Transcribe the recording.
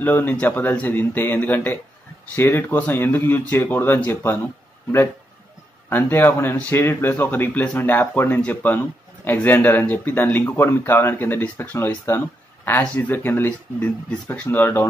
నేను చెప్పదలిచేది ఇంతే. ఎందుకంటే షేరిట్ కోసం ఎందుకు యూజ్ చేయకూడదు అని చెప్పాను. బట్ అంతేకాకుండా నేను షేరిట్ ప్లేస్లో ఒక రీప్లేస్మెంట్ యాప్ కూడా నేను చెప్పాను, ఎగ్జాండర్ అని చెప్పి. దాని లింక్ కూడా మీకు కావాలని కింద డిస్క్రిప్షన్లో ఇస్తాను. యాజ్ ఈజ్గా కింద డిస్క్రిప్షన్ ద్వారా డౌన్లోడ్.